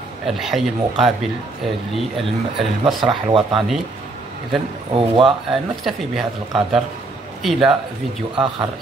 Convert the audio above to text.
الحي المقابل للمسرح الوطني. إذن ونكتفي بهذا القدر، إلى فيديو آخر.